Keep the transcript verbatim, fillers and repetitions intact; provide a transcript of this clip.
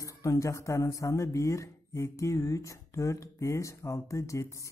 Жактарынын саны бир, эки, үч, төрт, беш, алты, жети.